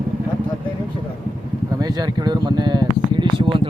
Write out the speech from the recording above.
10-15 ನಿಮಿಷ. ರಮೇಶ್ ಜಾರಕಿಹೊಳಿ ಅವರು ಮೊನ್ನೆ ಸಿಡಿ ಶಿವು ಅಂತ.